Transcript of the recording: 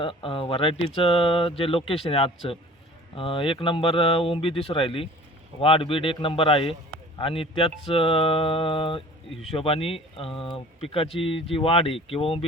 व्हरायटीचं जे लोकेशन आहे आजचं, एक नंबर उंबी दिसू राहिली, वाढ बीड एक नंबर आहे आणि त्याच हिशोबाने पिकाची जी वाढ आहे किंवा उंबी.